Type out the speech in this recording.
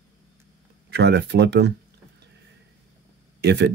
Try to flip him. If it